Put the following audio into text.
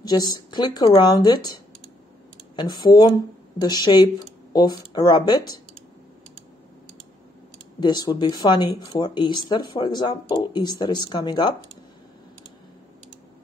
Just click around it and form the shape of a rabbit. This would be funny for Easter, for example. Easter is coming up.